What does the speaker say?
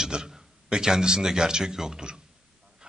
Ve kendisinde gerçek yoktur.